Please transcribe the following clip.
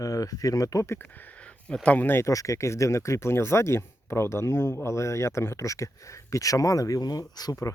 Фірми Топік. Там в неї трошки якесь дивне кріплення ззаді, правда, ну, але я там його трошки підшаманив, і воно супер.